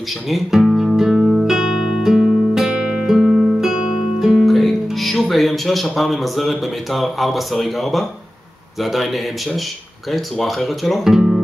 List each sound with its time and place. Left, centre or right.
0.3 s guitar: centre
4.4 s music: centre
5.9 s speech: centre